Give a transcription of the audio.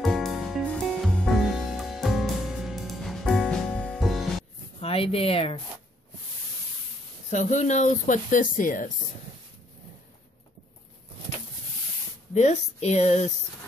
Hi there. So who knows what this is? This is